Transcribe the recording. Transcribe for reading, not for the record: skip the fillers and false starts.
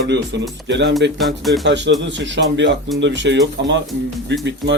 Ayarlıyorsunuz. Gelen beklentileri karşıladığınız için şu an bir aklımda bir şey yok ama büyük bir ihtimal.